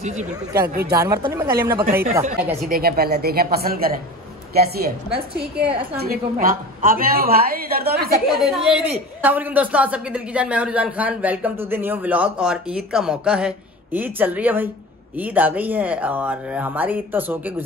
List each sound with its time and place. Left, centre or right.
0.0 s a woman's voice: right
0.9 s a woman's voice: centre
2.7 s a woman's voice: right
8.3 s speech: centre